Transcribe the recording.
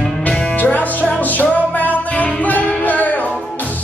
Just so many things.